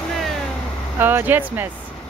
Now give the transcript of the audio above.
جهة ماس.